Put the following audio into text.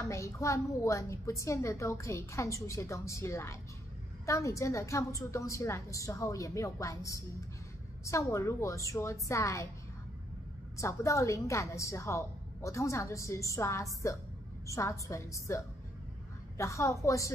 每一块木纹，你不见得都可以看出些东西来。当你真的看不出东西来的时候，也没有关系。像我如果说在找不到灵感的时候，我通常就是刷色，刷纯色，然后或是。